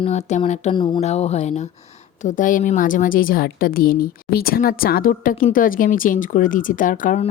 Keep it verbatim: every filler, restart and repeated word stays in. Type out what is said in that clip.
আর তেমন একটা নোংরাও হয় না। তো তাই আমি মাঝে মাঝে এই ঝাড়টা দিয়ে নিই। বিছানার চাদরটা কিন্তু আজকে আমি চেঞ্জ করে দিয়েছি, তার কারণ।